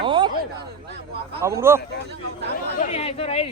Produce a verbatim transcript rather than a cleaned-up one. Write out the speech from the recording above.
เอาบุงดู